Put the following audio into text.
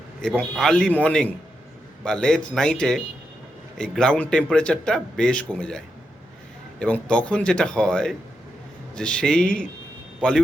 এবং early morning বা late নাইটে এই গ্রাউন্ড টেম্পারেচারটা বেশ কমে যায় এবং তখন যেটা হয় যে সেই।